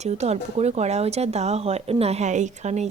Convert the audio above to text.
যেহেতু অল্প করে করা হয়েছে আর দেওয়া হয় না। হ্যাঁ, এইখানে।